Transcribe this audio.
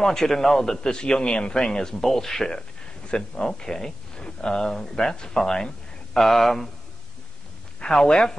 Want you to know that this Jungian thing is bullshit. I said, okay, that's fine. However,